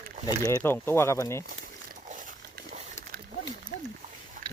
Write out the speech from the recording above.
ได้เยอะส่งตัวครับวันนี้